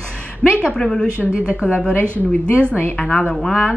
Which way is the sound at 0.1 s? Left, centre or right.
Left.